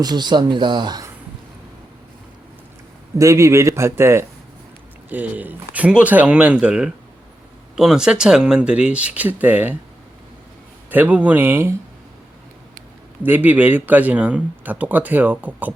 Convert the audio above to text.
술사입니다. 내비 매립할 때 중고차 영맨들 또는 새차 영맨들이 시킬 때 대부분이 내비 매립까지는 다 똑같아요. 꼭.